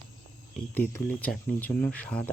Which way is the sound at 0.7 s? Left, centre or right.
Centre.